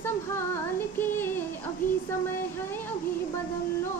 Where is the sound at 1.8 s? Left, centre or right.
Left.